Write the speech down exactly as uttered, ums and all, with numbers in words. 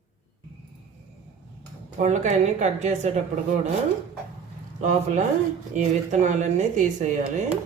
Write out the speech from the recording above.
పొళ్ళకాయని cut చేసేటప్పుడు కూడా లోపల ఈ విత్తనాలన్నీ తీసేయాలి.